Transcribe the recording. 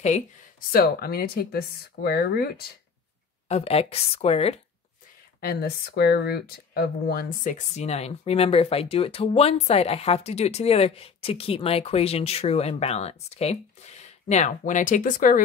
Okay, so I'm going to take the square root of x squared and the square root of 169. Remember, if I do it to one side, I have to do it to the other to keep my equation true and balanced, okay? Now, when I take the square root,